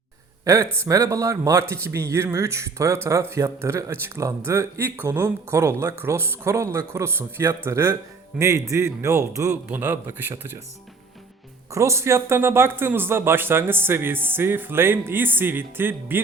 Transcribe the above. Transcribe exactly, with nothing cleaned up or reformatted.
Evet, merhabalar. Mart iki bin yirmi üç Toyota fiyatları açıklandı. İlk konum Corolla Cross. Corolla Cross'un fiyatları neydi, ne oldu, buna bakış atacağız. Cross fiyatlarına baktığımızda başlangıç seviyesi Flame E C V T bir.